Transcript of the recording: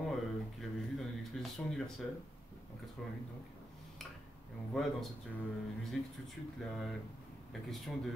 Qu'il avait vu dans une exposition universelle, en 88 donc. Et on voit dans cette musique tout de suite la question de